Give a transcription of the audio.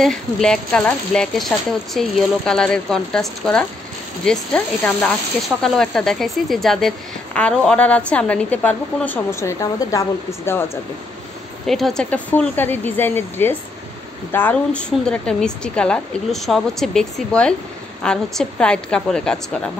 Black colour, ব্ল্যাকের সাথে হচ্ছে ইয়েলো কালারের কন্ট্রাস্ট করা ড্রেসটা। এটা আমরা আজকে সকালেও একটা দেখাইছি, যে যাদের আরও অর্ডার আছে আমরা নিতে পারবো, কোনো সমস্যা নেই, এটা আমাদের ডাবল পিস দেওয়া যাবে। তো এটা হচ্ছে একটা ফুলকারি ডিজাইনের ড্রেস, দারুণ সুন্দর একটা মিষ্টি কালার। এগুলো সব হচ্ছে বেক্সি বয়েল আর হচ্ছে প্রাইড কাপড়ে কাজ করা।